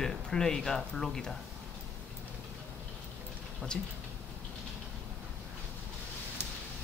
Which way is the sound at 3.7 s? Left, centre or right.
Centre.